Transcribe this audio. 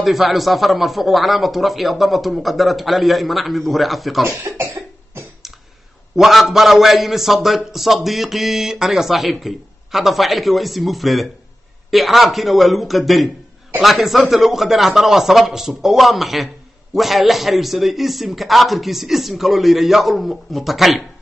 Faacilu saafara marfuuc wacalaamatu rafci adamatu muqadaratu cala lyaai manac min duhuri athiqal. Wa aqbala waa yimi sadiiqii, aniga saaxiibkay. Hadda faacilkii waa isim mufrada, icraabkiina waa lagu qadarin, laakiin sababta loogu qadara haddana waa sabab cusub oo waa maxe? Waxaa la xiriirsaday isimka aakhirkiisa isim kaloo la yidhaha yaa mutakalim.